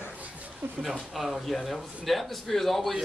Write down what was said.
No, yeah, that was the atmosphere is always.